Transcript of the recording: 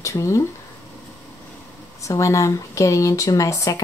Between. So when I'm getting into my second